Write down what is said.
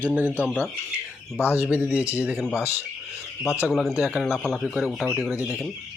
জন্য কিন্তু আমরা বাঁশ বেঁধে দিয়েছি। যে দেখেন বাঁশ, বাচ্চাগুলো কিন্তু এখানে লাফালাফি করে উঠাউঠি করে, যে দেখেন।